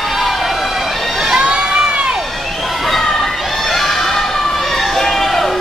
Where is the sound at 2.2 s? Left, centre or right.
Centre.